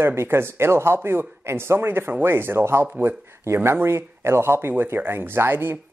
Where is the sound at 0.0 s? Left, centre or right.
Right.